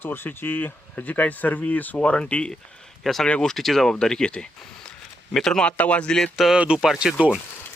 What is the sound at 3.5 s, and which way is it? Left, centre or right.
Speech, centre.